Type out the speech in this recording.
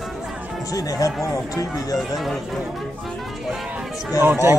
I seen they had one on TV the other day. One was going to like scan them all.